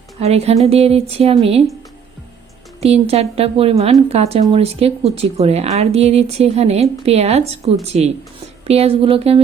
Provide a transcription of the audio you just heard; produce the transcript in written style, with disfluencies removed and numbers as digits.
আর এখানে দিয়ে দিচ্ছি আমি 3-4টা পরিমাণ কাঁচামরিচকে কুচি করে। আর দিয়ে দিচ্ছি এখানে পেঁয়াজ কুচি। পেঁয়াজগুলোকে আমি